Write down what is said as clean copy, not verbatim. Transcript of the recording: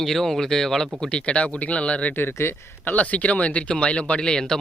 உங்களுக்கு வளர்ப்பு குட்டி, கெடா குட்டிக்கெலாம் நல்லா ரேட்டு இருக்குது. நல்லா சீக்கிரமாக எந்திரிக்கும். மயிலம்பாடியில் எந்த